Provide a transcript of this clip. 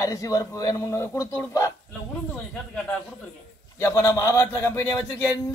அரிசி பருப்பு வேணும்னு கொடுத்து கொடுப்பா. இல்ல உளுந்து கொஞ்சம் சேர்த்து கேட்டா கொடுத்துருக்கேன். எப்ப நான் மாவாட்டுல கம்பெனியா வச்சிருக்கேன்.